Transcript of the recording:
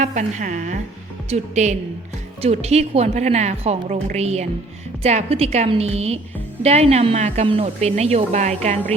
ปัญหา จุดเด่น จุดที่ควรพัฒนาของโรงเรียน จากพฤติกรรมนี้ได้นำมากำหนดเป็นนโยบายการบริ